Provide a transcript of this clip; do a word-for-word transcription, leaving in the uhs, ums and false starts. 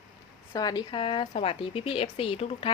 สวัสดีค่ะ สวัสดีพี่พี่ FC ทุกทุกๆท่าน